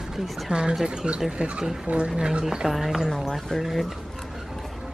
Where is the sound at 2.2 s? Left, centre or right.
Centre.